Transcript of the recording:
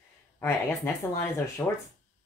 Alright, I guess next in line is their shorts.